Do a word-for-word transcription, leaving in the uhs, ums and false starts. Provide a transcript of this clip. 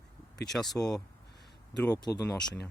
під час свого другого плодоношення.